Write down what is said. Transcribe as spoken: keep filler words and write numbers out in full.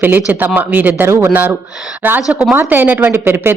ఫెలిచితమ్మ వీరిద్దరూ ఉన్నారు. రాజకుమార్తె అయినటువంటి పెర్పె.